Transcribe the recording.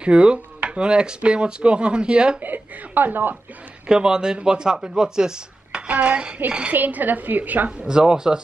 Cool. You want to explain what's going on here? A lot. Come on then, what's happened? What's this? He came to the future. Zoso.